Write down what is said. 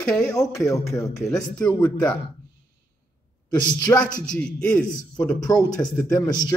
Okay. Let's deal with that. The strategy is for the protest, the demonstration.